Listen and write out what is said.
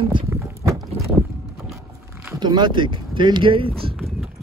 Automatic tailgate.